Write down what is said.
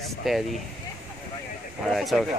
Steady. Alright, so.